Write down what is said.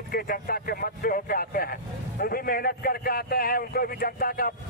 के जनता के मत पे होके आते हैं, वो भी मेहनत करके आते हैं, उनको भी जनता का।